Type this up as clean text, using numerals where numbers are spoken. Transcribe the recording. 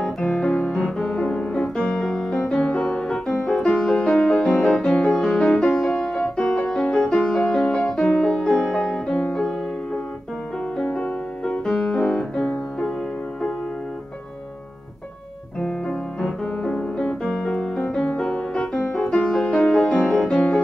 (no speech)